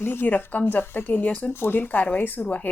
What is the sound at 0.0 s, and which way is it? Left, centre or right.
A woman's voice, left.